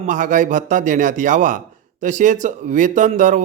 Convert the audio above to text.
महागाई भत्ता देण्यात यावा, तसेच वेतन दर.